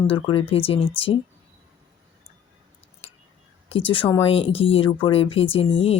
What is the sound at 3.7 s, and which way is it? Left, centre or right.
Speech, left.